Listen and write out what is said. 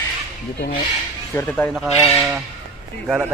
Dito nga, swerte tayo naka gala.